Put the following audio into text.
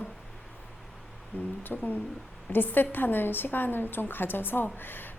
조금 리셋하는 시간을 좀 가져서.